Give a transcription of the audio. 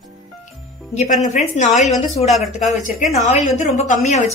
இங்கே பாருங்க ஃப்ரெண்ட்ஸ், நான் ஆயில் வந்து சூடாகிறதுக்காக வச்சிருக்கேன். நான் ஆயில் வந்து ரொம்ப கம்மியாக.